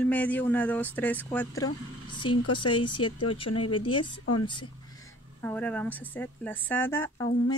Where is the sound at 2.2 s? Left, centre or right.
Left.